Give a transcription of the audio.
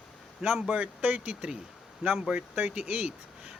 Number 33, number 38,